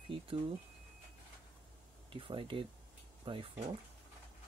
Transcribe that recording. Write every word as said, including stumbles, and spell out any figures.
V two divided by four.